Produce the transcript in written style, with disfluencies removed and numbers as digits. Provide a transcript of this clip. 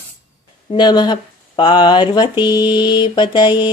ನಮಃ ಪಾರ್ವತೀಪತಯೇ.